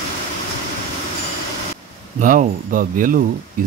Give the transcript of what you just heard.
Now the value is